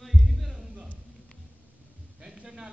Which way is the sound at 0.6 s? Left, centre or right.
Centre.